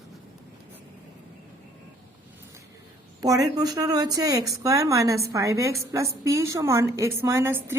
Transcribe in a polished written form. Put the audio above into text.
পরের প্রশ্ন রয়েছে x square minus 5x plus p সমান x minus 3।